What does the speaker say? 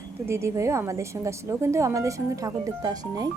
তো দিদিভাইও আমাদের সঙ্গে আসলো, কিন্তু আমাদের সঙ্গে ঠাকুর দেখতে আসে নাই।